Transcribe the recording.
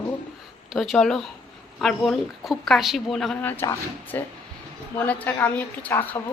তো চলো, আর বোন খুব কাশি, বোন এখন চা খাচ্ছে, বোনের চা, আমি একটু চা খাবো।